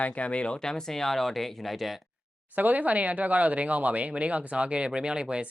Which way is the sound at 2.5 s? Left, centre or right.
Right.